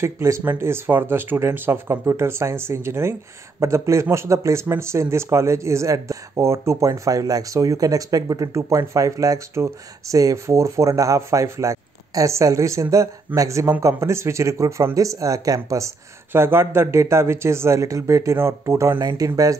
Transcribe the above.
Placement is for the students of computer science engineering, but most of the placements in this college is at the 2.5 lakhs. So you can expect between 2.5 lakhs to say 4, 4.5, 5 lakhs as salaries in the maximum companies which recruit from this campus. So I got the data which is a little bit, 2019 batch.